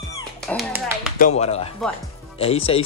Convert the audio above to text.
Vai. Então bora lá. Bora. É isso aí.